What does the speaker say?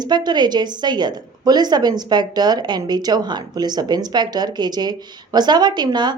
Inspector AJ Saiyed, police sub inspector NB Chauhan, police sub inspector KJ Vasava ટીમના.